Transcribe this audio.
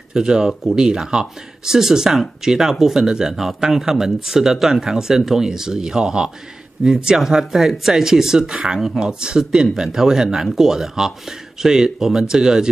叫做鼓励了哈。事实上，绝大部分的人哈，当他们吃了断糖生酮饮食以后哈，你叫他再去吃糖哈，吃淀粉，他会很难过的哈。所以我们这个就。